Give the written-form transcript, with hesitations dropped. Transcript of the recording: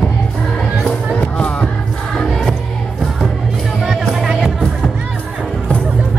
हाँ।